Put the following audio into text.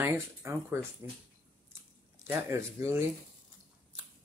Nice and crispy. That is really